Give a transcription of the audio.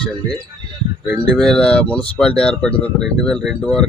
అండి. 2000 మున్సిపాలిటీ ఏర్పడిన తర్వాత 2002 వరకు.